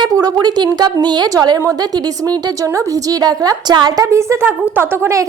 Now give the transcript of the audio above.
পুরোপুরি 3 কাপ নিয়ে জলের মধ্যে 30 মিনিটের জন্য ভিজিয়ে রাখলাম। চালটা ভিজতে থাকুক, ততক্ষণে।